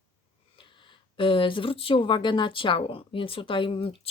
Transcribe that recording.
Zwróćcie uwagę na ciało, więc tutaj